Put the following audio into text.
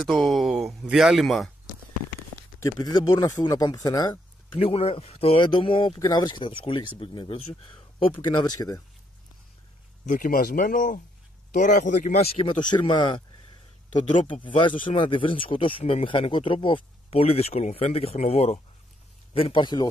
Το διάλειμμα και επειδή δεν μπορούν να φύγουν να πάνε πουθενά, πνίγουν το έντομο όπου και να βρίσκεται, το σκουλίκι στην προκειμένη περίπτωση, όπου και να βρίσκεται. Δοκιμασμένο. Τώρα έχω δοκιμάσει και με το σύρμα τον τρόπο που βάζει το σύρμα να τη βρεις να τη σκοτώσουν με μηχανικό τρόπο. Πολύ δύσκολο μου φαίνεται και χρονοβόρο. Δεν υπάρχει λόγος.